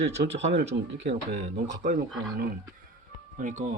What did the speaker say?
전체 화면을 좀 이렇게 해놓고 해. 너무 가까이 놓고 하면은 하니까.